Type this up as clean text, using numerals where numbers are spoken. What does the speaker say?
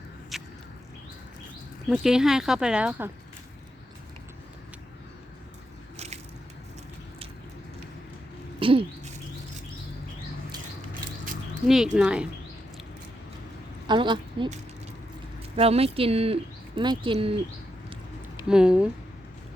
เมื่อกี้ให้เข้าไปแล้วค่ะ นี่อีกหน่อย เอาลูกอ่ะ นี่ เราไม่กินหมู